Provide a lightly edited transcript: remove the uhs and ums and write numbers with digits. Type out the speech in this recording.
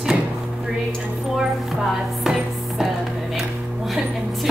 2, 3, and 4, 5, 6, 7, 8, 1 and 2.